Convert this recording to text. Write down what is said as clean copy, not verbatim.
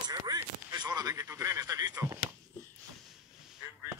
Henry. Es hora de que tu tren esté listo. Henry.